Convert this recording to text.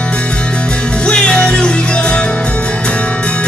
Where do we go?